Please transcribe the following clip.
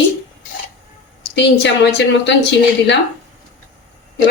3 চামচের মতন চিনি দিলাম।